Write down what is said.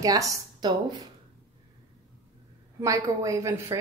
Gas stove, microwave and fridge.